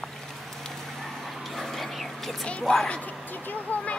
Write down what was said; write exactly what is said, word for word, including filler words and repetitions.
Get up in here, get some water. Hey, Daddy, could you hold my